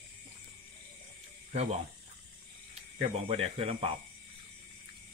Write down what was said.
แจ่วบอง แจ่วบองปลาแดกคือลำเปล่า